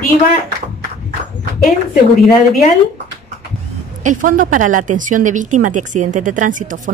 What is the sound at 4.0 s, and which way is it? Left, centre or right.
A woman's voice, right.